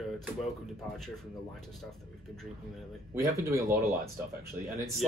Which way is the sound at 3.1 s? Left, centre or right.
Centre.